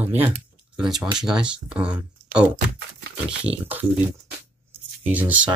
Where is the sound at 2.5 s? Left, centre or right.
Right.